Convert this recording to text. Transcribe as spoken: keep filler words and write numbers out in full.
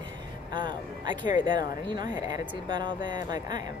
Um, I carried that on, and you know, I had attitude about all that. Like, I am